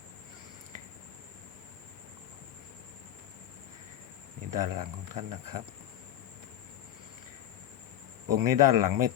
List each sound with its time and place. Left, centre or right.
4.5 s speech: right
8.3 s speech: right